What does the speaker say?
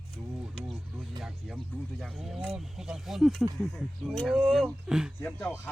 ดูตัวอย่างเสียม ดูตัวอย่างเสียม โอ้ คุณต้องคุณ ดูตัวอย่างเสียม เสียมเจ้า